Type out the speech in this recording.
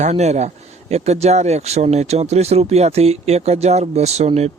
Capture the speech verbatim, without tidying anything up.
ધાનેરા એક હજાર એકસો ને ચોત્રીસ રૂપિયાથી એક હજાર બસો ને.